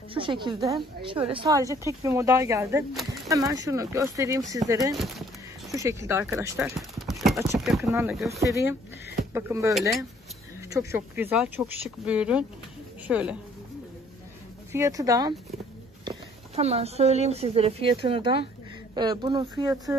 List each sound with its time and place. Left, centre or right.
0.1 s speech: centre
14.7 s speech: centre